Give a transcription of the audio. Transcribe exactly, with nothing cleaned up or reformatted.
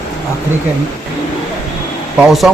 आखरी कॅम्प. पावसा.